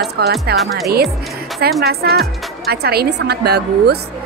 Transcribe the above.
Sekolah Stella Maris, saya merasa acara ini sangat bagus.